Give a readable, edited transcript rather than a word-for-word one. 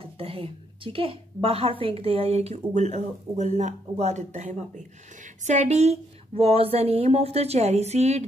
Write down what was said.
देता है, ठीक है, बाहर फेंक दिया, यानी कि उगा देता है वहां पे। Sadie was the name of the cherry seed.